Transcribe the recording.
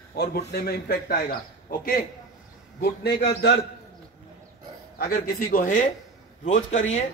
और घुटने में इंपैक्ट आएगा। ओके, घुटने का दर्द अगर किसी को है रोज करिए।